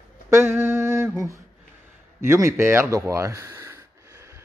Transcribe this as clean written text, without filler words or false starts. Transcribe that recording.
Io mi perdo qua, eh.